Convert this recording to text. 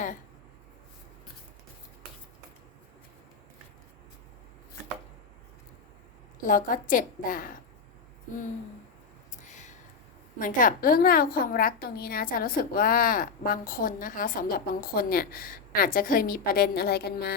แล้วก็เจ็ดดาบ เหมือนกับเรื่องราวความรักตรงนี้นะจะรู้สึกว่าบางคนนะคะสำหรับบางคนเนี่ยอาจจะเคยมีประเด็นอะไรกันมา